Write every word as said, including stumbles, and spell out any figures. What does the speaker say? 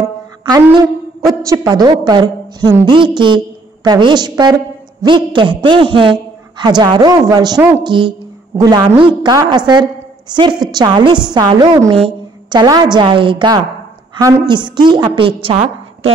अन्य उच्च पदों पर हिंदी के प्रवेश पर वे कहते हैं, हजारों वर्षों की गुलामी का असर सिर्फ चालीस सालों में चला जाएगा। हम इसकी अपेक्षा।